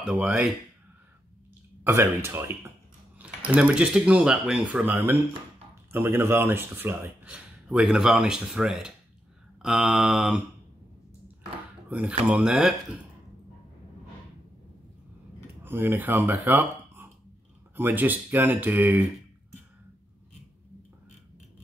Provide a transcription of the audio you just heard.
The way are very tight. And then we just ignore that wing for a moment, and we're going to varnish the fly. We're going to varnish the thread. We're going to come on there. We're going to come back up, and we're just going to do